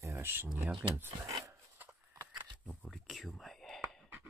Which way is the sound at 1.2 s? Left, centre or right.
Right.